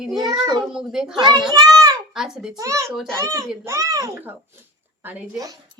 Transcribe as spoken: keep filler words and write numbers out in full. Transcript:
সরু মুখ দিয়ে খায় না। আচ্ছা দিচ্ছি, তো চাইছে দিয়ে দিলাম, আচ্ছা খাও। আর এই যে।